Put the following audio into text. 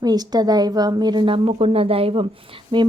మీ ఇష్ట దైవం, మీరు నమ్ముకున్న దైవం మీ.